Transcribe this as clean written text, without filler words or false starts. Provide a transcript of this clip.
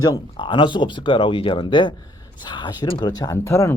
안 할 수가 없을 거야라고 얘기하는데 사실은 그렇지 않다라는.